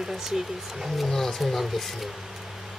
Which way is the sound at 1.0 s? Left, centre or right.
Centre.